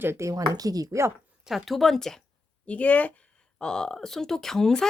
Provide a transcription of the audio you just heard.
잴 때 이용하는 기기고요. 자, 두 번째. 이게 손톱 경사.